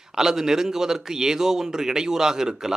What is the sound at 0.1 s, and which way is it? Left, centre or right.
A man's voice, centre.